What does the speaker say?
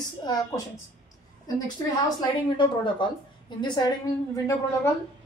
Questions. And next we have sliding window protocol. In this sliding window protocol,